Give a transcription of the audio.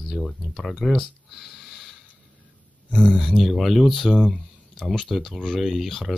Сделать ни прогресс, ни революцию, потому что это уже их.